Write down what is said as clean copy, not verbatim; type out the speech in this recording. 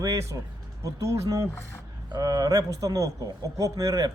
Вейсу потужну РЕБ-установку, окопний РЕБ.